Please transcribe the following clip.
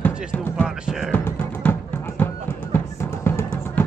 Just all part of the show.